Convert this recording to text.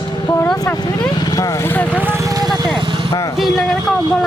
বড় শাশুড়ি। হ্যাঁ। 3 লাখের কম্বল।